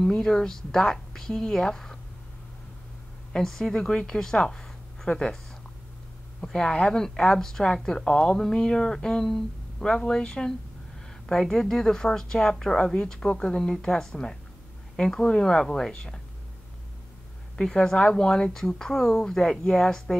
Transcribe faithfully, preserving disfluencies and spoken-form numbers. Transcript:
meters dot P D F and see the Greek yourself for this. Okay, I haven't abstracted all the meter in Revelation, but I did do the first chapter of each book of the New Testament, including Revelation, because I wanted to prove that, yes, they